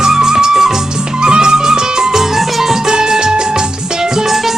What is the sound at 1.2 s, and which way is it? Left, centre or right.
Music, right.